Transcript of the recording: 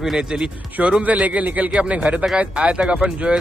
भी नहीं चली। शोरूम से लेके निकल के अपने घर तक आए तक अपन जो है।